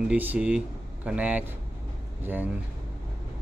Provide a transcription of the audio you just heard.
DC connect, then.